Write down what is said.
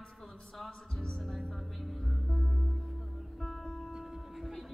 Full of sausages, and I thought maybe. I mean,